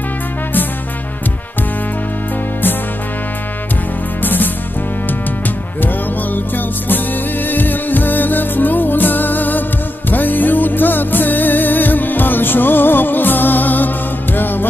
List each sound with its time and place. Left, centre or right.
4.2 s music: left
6.3 s music: left